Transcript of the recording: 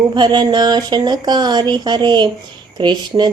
भरनाशनकारि Hare. Krishna.